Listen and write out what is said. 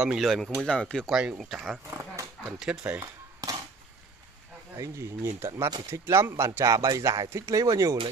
Mình lười mình không muốn ra ngoài kia quay cũng chả cần thiết phải ấy gì, nhìn tận mắt thì thích lắm, bàn chà bay dài thích lấy bao nhiêu lấy.